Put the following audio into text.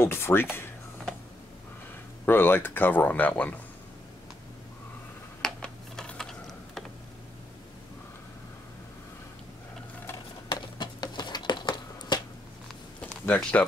Freak. Really like the cover on that one. Next up,